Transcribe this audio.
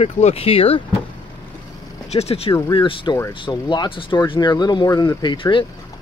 Quick look here, just at your rear storage. So lots of storage in there, a little more than the Patriot.